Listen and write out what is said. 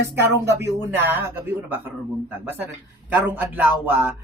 Karong gabi una ba karon buntag? Basta karong adlaw.